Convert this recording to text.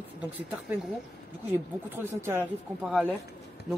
Donc c'est tarpin gros. Du coup, j'ai beaucoup trop de sand qui arrivent comparé à l'air. Donc